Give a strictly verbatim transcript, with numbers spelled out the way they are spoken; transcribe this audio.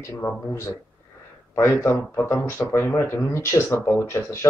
Обузой. Поэтому, потому что, понимаете, ну нечестно получается. Сейчас.